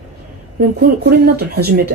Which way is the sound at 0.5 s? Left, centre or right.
Right.